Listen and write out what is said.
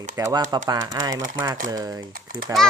แต่ว่าปะปาอ้ายมากๆเลย คือแปลว่า